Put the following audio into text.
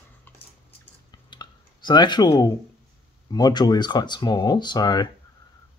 So the actual module is quite small, so